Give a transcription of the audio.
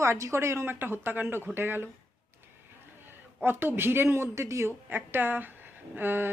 আরজি করে এরকম একটা হত্যাকাণ্ড ঘটে গেল, অত ভিড়ের মধ্যে দিয়েও একটা।